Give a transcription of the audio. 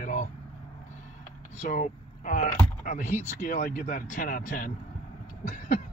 At all. So on the heat scale, I give that a 10 out of 10.